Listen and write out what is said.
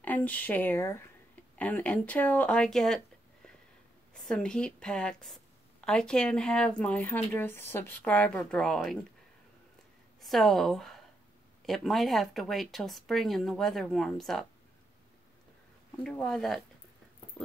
And share. And until I get some heat packs, I can have my 100th subscriber drawing. So it might have to wait till spring and the weather warms up. Wonder why that